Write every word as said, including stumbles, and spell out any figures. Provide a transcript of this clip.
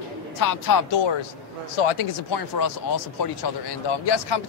Top, top doors. So I think it's important for us to all support each other. And um, yes, competition.